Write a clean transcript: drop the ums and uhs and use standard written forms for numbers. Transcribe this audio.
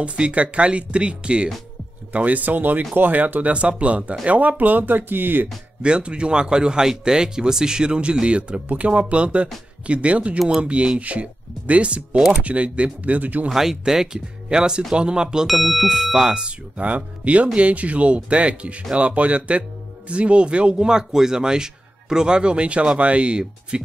Fica Callitriche. Então esse é o nome correto dessa planta. É uma planta que dentro de um aquário high-tech vocês tiram de letra, porque é uma planta que dentro de um ambiente desse porte, né, dentro de um high-tech, ela se torna uma planta muito fácil, tá? Em ambientes low-tech, ela pode até desenvolver alguma coisa, mas provavelmente ela vai